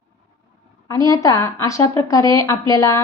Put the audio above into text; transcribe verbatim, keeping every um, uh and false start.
आणि आता अशा प्रकारे आपल्याला.